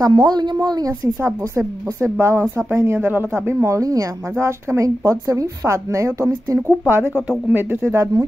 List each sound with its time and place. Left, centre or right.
0.0 s a woman's voice: right
1.2 s speech: right
3.1 s speech: right
3.7 s a woman's voice: right
4.4 s speech: right
5.6 s speech: right
6.9 s speech: right
7.8 s speech: right